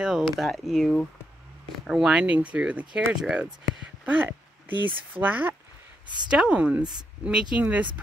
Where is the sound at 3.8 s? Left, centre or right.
Right.